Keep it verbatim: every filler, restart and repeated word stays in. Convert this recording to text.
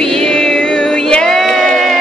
You, yay!